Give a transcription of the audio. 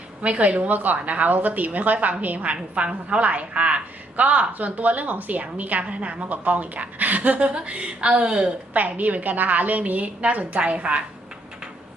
ไม่เคยรู้มาก่อนนะคะปกติไม่ค่อยฟังเพลงผ่านหูฟังสักเท่าไหร่ค่ะ ก็ส่วนตัวเรื่องของเสียงมีการพัฒนามากกว่ากล้องอีกอะ เออ แปลกดีเหมือนกันนะคะ เรื่องนี้น่าสนใจค่ะ